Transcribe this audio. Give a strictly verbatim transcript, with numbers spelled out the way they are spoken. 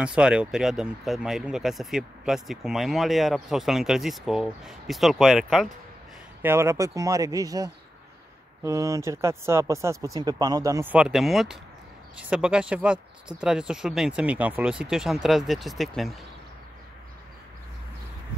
În soare o perioadă mai lungă ca să fie plasticul mai moale, iar, sau să-l încălziți cu o pistol cu aer cald, iar apoi cu mare grijă încercați să apăsați puțin pe panou, dar nu foarte mult, și să băgați ceva, să trageți o șurubelniță mică. Am folosit eu și am tras de aceste cleme.